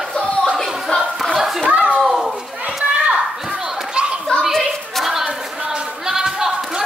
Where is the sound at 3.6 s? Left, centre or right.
Centre.